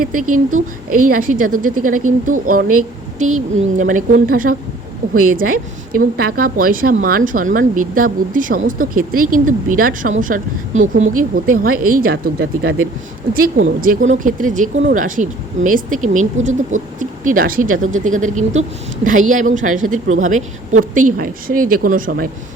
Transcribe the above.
ক্ষেত্রে কিন্তু এই রাশির জাতক জাতিকারা কিন্তু অনেকটি মানে কোণঠাসা হয়ে যায় এবং টাকা পয়সা, মান সম্মান, বিদ্যা বুদ্ধি সমস্ত ক্ষেত্রেই কিন্তু বিরাট সমস্যার মুখোমুখি হতে হয় এই জাতক জাতিকাদের। যে কোনো ক্ষেত্রে যে কোনো রাশির মেষ থেকে মিন পর্যন্ত প্রত্যেকটি রাশির জাতক জাতিকাদের কিন্তু ঢাইয়া এবং সাড়ে সাতির প্রভাবে পড়তেই হয় সে যে কোনো সময়।